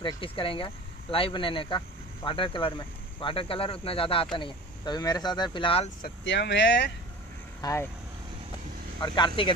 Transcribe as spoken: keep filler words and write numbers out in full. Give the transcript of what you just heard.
Practice करेंगे live बनाने का वाटर कलर में। वाटर कलर उतना ज़्यादा आता नहीं है। तो अभी मेरे साथ है फिलहाल सत्यम है, हाय, और कार्तिक है।